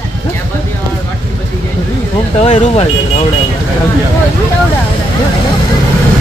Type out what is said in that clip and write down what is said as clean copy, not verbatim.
હું તો હોય રૂમાલ છે આવડે આવડે.